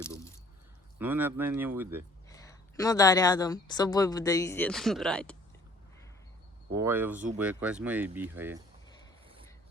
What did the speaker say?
Дома. Ну, не одне не уйде. Ну да, рядом. З собою буде везде брати. Буває, в зуби як візьме і бігає.